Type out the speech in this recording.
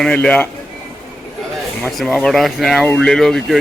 ഇല്ല. മഷിമ സ്നേഹം ഉള്ളിൽ ഒതുക്കി.